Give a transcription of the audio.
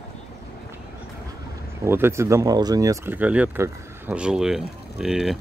Вот эти дома уже несколько лет как жилые. И